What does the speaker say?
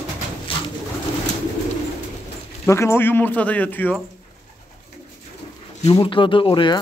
Bakın o yumurtada yatıyor. Yumurtladı oraya.